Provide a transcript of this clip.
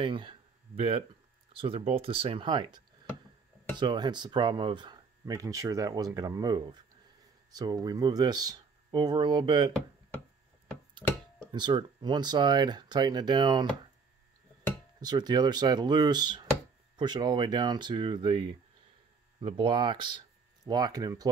Bit so they're both the same height. So hence the problem of making sure that wasn't going to move. So we move this over a little bit, insert one side, tighten it down, insert the other side loose, push it all the way down to the blocks, lock it in place.